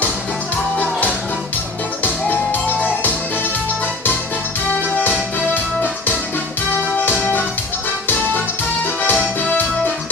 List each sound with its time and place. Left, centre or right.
2.0 s music: left
4.9 s music: left
7.0 s music: left
9.0 s music: left